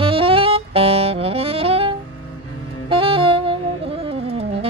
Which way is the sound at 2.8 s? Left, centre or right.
Right.